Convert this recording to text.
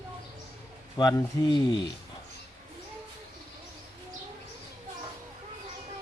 วันที่